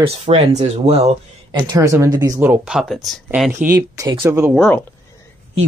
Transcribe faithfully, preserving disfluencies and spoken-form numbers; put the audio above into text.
Friends as well and turns them into these little puppets. And he takes over the world. He